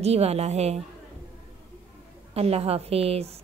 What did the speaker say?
वाला है। अल्लाह हाफिज़।